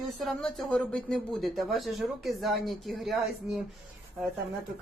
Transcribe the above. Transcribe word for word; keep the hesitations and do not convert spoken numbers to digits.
Ви все одно цього робити не будете. Ваші ж руки зайняті, грязні, е, там, наприклад,